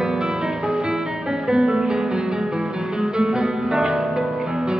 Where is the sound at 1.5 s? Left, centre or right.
Right.